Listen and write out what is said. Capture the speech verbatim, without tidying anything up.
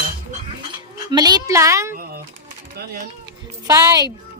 Maliit lang. Oo. Kano yan? Five.